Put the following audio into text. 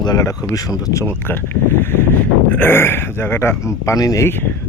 জায়গাটা খুবই সুন্দর, চমৎকার জায়গাটা। পানি নেই।